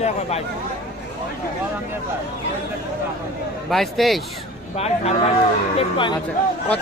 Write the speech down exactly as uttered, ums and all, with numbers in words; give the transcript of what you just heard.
বাইশ তেইশ। আচ্ছা, কত?